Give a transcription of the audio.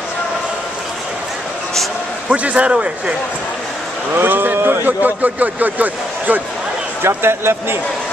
Push his head away, Shane. Push his head. Good, good, good, good, good, good, good, good. Drop that left knee.